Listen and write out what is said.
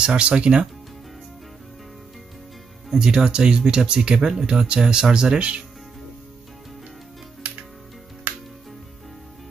Charge হয় কিনা। যেটা হচ্ছে USB type C কেবল, এটা হচ্ছে চার্জারের।